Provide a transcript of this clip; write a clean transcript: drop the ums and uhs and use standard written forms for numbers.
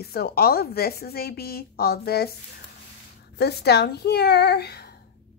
So all of this is AB, all this down here.